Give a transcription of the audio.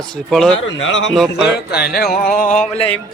શ્રીફળ નો.